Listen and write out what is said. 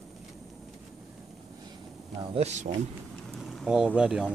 Now this one, already on